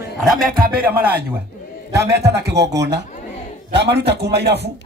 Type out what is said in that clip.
Arĩa me kambĩ ĩrĩa maranyua, ndameta na kĩgongona, ndamaruta kuma irabu.